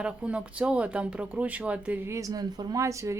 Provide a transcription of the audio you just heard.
Рахунок цього там прокручувати різну інформацію.